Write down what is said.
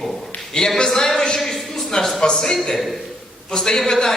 І як ми знаємо, що Ісус наш Спаситель, постає питання.